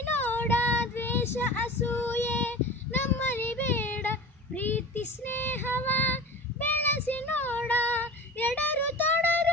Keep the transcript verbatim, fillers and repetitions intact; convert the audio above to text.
ನೋಡ, ದ್ವೇಷ ಅಸೂಯೆ ನಮ್ಮಲ್ಲಿ ಬೇಡ, ಪ್ರೀತಿ ಸ್ನೇಹವ ಬೆಳೆಸಿ ನೋಡ, ಎಡರು ತೊಡರು.